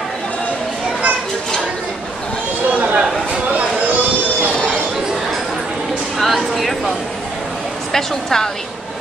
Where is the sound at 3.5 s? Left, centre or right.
Right.